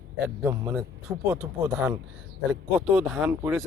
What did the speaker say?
একদম মানে থুপো থুপো ধান। তাহলে কত ধান পড়েছে।